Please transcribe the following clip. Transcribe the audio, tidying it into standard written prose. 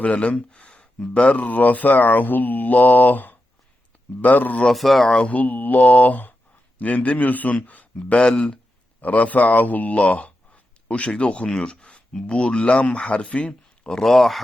Verelim. Bel rafa'ahullah. Bel rafa'ahullah. Yani demiyorsun bel rafa'ahullah. O şekilde okunmuyor. Bu lam harfi ra.